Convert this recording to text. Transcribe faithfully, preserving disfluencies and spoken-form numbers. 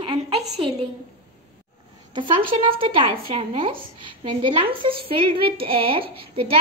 And exhaling. The function of the diaphragm is, when the lungs is filled with air, the